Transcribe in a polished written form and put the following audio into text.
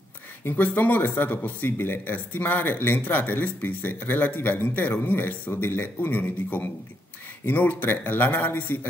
In questo modo è stato possibile stimare le entrate e le spese relative all'intero universo delle unioni di comuni. Inoltre l'analisi